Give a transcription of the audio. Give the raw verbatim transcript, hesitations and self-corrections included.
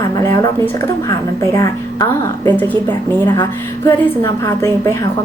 านมาแล้วรอบนี้ฉันก็ต้องผ่านมันไปได้อ่าเบนจะคิดแบบนี้นะคะ เพื่อที่จะนำพาตัวเองไปหาความ